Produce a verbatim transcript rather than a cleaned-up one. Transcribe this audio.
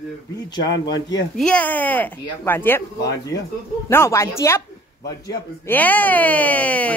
พี่จานหวานเจี๊ยบ เย่หวานเจี๊ยบ หวานเจี๊ยบ No หวานเจี๊ยบ หวานเจี๊ยบ เย้。